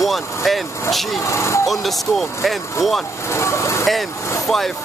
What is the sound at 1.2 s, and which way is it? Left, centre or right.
Speech, left.